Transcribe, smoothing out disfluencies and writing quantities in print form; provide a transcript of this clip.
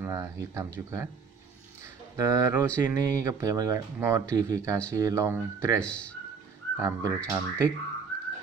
Hitam juga. Terus ini kebaya modifikasi long dress, tampil cantik.